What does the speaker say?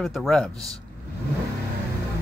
It the revs.